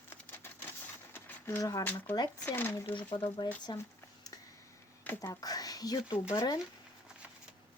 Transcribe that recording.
Дуже гарна колекція, мені дуже подобається. І так, ютубери.